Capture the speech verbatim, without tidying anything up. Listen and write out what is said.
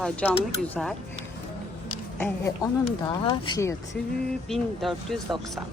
Canlı, güzel. Ee, onun da fiyatı bin dört yüz doksan.